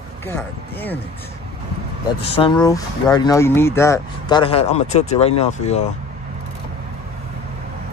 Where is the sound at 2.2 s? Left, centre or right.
Centre.